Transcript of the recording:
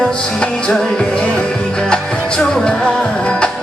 시절 얘기가 좋아.